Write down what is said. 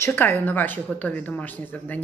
Чекаю на ваші готові домашні завдання.